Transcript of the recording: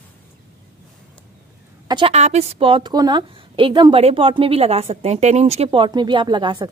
अच्छा, आप इस पौध को ना एकदम बड़े पॉट में भी लगा सकते हैं, 10 इंच के पॉट में भी आप लगा सकते हैं।